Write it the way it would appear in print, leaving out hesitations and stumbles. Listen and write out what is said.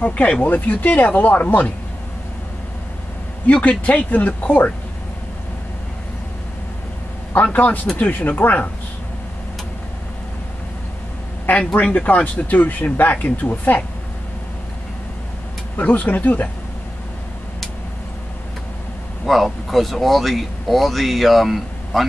Okay, well, if you did have a lot of money, you could take them to court on constitutional grounds and bring the Constitution back into effect. But who's going to do that? Well, because all the